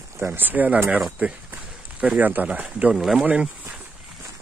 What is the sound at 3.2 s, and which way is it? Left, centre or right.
Speech, centre.